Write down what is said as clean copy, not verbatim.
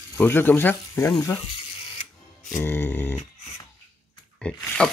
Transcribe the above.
Pose-le comme ça, regarde une fois. Et hop.